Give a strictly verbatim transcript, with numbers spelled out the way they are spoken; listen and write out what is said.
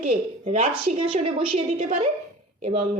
রাজ সিংহাসনে বসিয়ে দিতে পারে এবং।